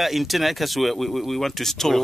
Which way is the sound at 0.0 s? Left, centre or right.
Centre.